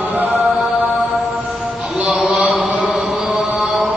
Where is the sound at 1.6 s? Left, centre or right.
Centre.